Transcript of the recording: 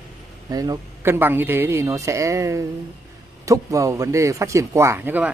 Đấy, nó cân bằng như thế thì nó sẽ thúc vào vấn đề phát triển quả nhé các bạn.